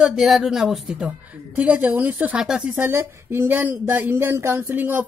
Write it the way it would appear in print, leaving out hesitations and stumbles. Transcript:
দেরাদুনে অবস্থিত, ঠিক আছে। 1987 সালে the Indian counselling of